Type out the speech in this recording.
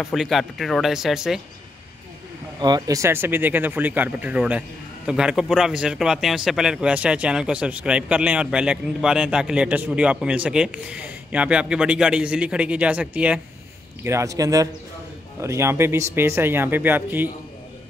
Fully carpeted road है इस side से, और इस साइड से भी देखें तो fully carpeted road है। तो घर को पूरा विजिट करवाते हैं। उससे पहले रिक्वेस्ट है चैनल को सब्सक्राइब कर लें और बेल आइकन दबा दें ताकि लेटेस्ट वीडियो आपको मिल सके। यहाँ पे आपकी बड़ी गाड़ी इजीली खड़ी की जा सकती है गैराज के अंदर, और यहाँ पे भी स्पेस है, यहाँ पे भी आपकी।